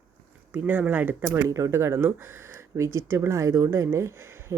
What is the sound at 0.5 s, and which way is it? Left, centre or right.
Speech, right.